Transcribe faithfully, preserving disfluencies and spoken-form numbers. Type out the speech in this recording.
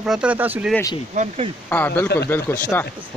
پرته ده، تاسو لیدلی شئ. ها، بالکل بالکل شته.